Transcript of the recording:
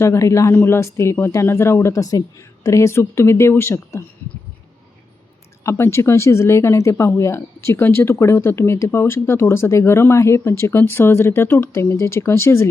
घरी लहान मुलं असतील किंवा त्यांना जर आवडत असेल तर हे सूप तुम्ही देऊ शकता. आपण चिकन शिजले का नाही ते पाहूया. चिकनचे तुकडे होतात, तुम्ही ते पाहू शकता. थोडंसं ते गरम आहे, पण चिकन सहजरित्या तुटते, म्हणजे चिकन शिजले.